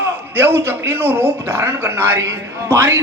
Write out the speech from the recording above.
દેવ ચકલીનું રૂપ ધારણ કરનારી મારી.